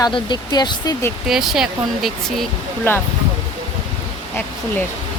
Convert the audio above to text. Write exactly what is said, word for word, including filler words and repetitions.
চাদর দেখতে আসছি, দেখতে এসে এখন দেখছি গোলাপ এক ফুলের।